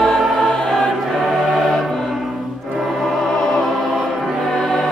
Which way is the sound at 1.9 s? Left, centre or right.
Centre.